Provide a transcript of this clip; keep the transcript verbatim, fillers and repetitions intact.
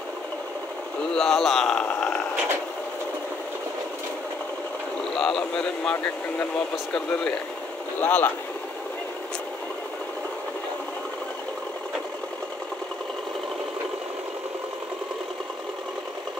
लाला लाला मेरे माँ के कंगन वापस कर दे रहे हैं लाला।